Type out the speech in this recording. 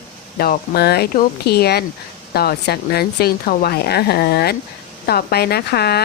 ดอกไม้ธูปเทียน ต่อจากนั้นจึงถวายอาหาร ต่อไปนะคะ